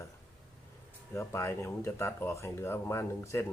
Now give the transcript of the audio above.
เหลือปลายเนี่ยผมจะตัดออกให้เหลือประมาณ1 เส้น